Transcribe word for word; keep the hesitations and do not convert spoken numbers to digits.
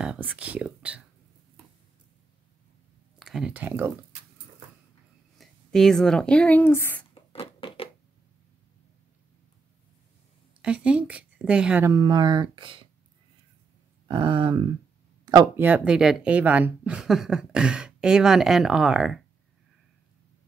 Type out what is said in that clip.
That was cute. Kind of tangled. These little earrings, I think they had a mark. Um, oh, yep, they did. Avon. Avon N R.